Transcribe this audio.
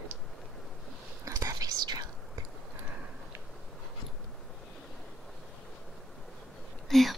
With every stroke. I hope.